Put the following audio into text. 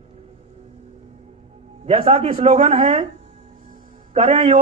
जैसा कि स्लोगन है, करें।